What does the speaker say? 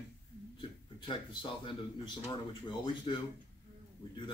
To protect the south end of New Smyrna, which we always do. We do that.